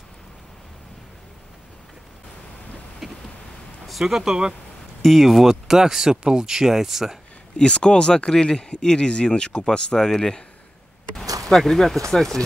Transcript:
Все готово. И вот так все получается. И скол закрыли, и резиночку поставили. Так, ребята, кстати,